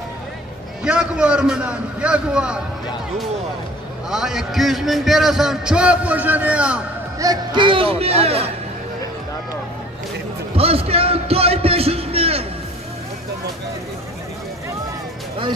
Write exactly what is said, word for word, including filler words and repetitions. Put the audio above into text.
Jaguar bilan, Jaguar. Ha, ikki yuz ming berasan, cho'p o'shani ham. ikki yuz ming. Toshkent to'y besh yuz ming.